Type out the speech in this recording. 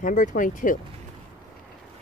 September 22.